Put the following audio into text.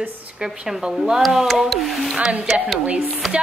Description below. I'm definitely stuck.